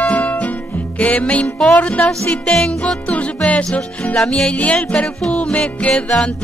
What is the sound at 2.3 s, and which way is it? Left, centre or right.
Music, centre.